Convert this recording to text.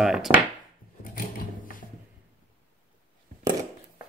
Right.